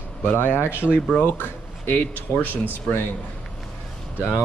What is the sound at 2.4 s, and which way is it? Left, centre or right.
Speech, left.